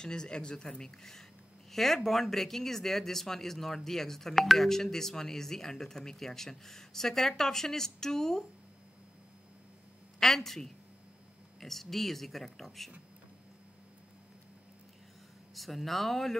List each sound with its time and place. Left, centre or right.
0.0 s speech: centre
10.2 s speech: centre
15.5 s speech: centre